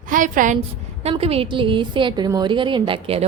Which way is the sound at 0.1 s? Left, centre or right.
Right.